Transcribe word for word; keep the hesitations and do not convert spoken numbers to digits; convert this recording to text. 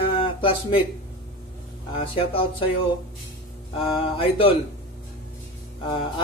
Classmate. Uh, shout out sa iyo, uh, Idol. Uh,